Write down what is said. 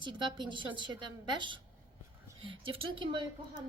2,57 beż. Dziewczynki moje kochane.